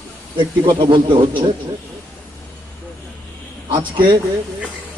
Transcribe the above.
একটি কথা বলতে হচ্ছে। আজকে।